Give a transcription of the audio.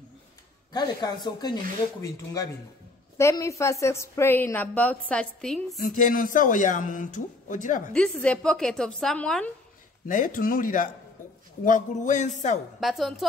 Kale kansooke nnyonnyole ku bintu nga bino. Let me first explain about such things. Nti eno nsawo ya muntu, ogiraba? This is a pocket of someone. Naye tunuulira waggulu w'ensawo. But on top.